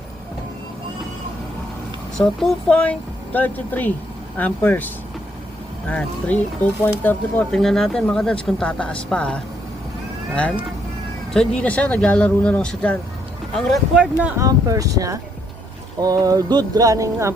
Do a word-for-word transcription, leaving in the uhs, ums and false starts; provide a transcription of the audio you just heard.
So, two point three three amperes. Ayan, three, two point three four. Tingnan natin mga dads kung tataas pa. Ah. Ayan. So, hindi na siya, naglalaro na lang siya dyan. Ang required na amperes niya or good running.